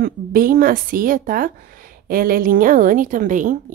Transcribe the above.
Bem macia, tá? Ela é linha Anne também.